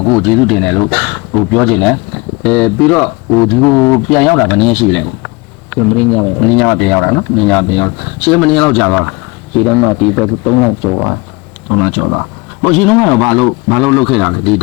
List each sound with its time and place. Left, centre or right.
0.0 s speech: centre
11.8 s speech: centre